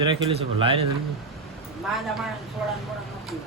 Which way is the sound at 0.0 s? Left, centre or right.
Centre.